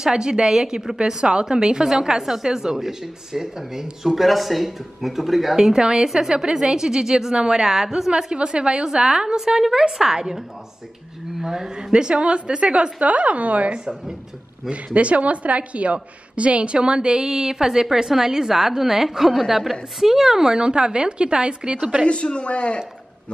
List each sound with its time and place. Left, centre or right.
0.0 s a woman's voice: centre
5.7 s a woman's voice: centre
8.4 s a woman's voice: right
11.4 s a woman's voice: centre; by 13.7 s right
15.0 s a woman's voice: right
22.0 s speech: left